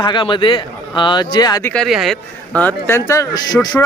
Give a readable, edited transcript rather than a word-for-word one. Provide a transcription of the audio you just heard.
भागामध्ये जे अधिकारी आहेत त्यांचा शुडशुड.